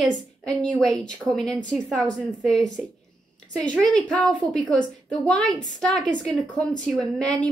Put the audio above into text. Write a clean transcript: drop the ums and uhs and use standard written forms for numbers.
Is a new age coming in 2030. So it's really powerful because the white stag is going to come to you in many,